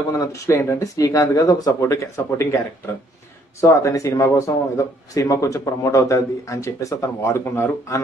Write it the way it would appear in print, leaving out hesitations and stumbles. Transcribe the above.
నా దృష్టిలో ఏంటంటే శ్రీకాంత్ గారు ఒక supporting character. So అతని సినిమా కోసం ఏదో సినిమా కొంచెం ప్రమోట్ అవుతుంది అని చెప్పేసి అతను వాడుకున్నారు అని.